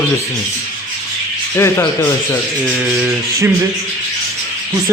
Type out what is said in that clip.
Alabilirsiniz. Evet arkadaşlar, şimdi bu